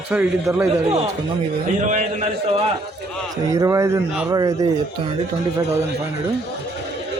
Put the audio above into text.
ఒకసారి వీటి ధరలు అయితే అడిగి తెలుసుకుందాం. ఇవి 25.5 ఇస్తావా? సో 25.5 అయితే చెప్తానండి, 25,500.